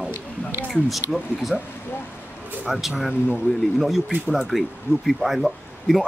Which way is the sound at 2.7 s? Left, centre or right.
Centre.